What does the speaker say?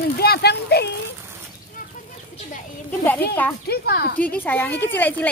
Endi abang endi? Iki Mbak Rika. Gede iki sayang, iki cilik-cilik.